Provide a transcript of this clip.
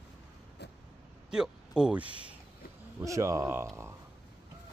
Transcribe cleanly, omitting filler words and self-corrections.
뛰어. 오씨. 으쌰.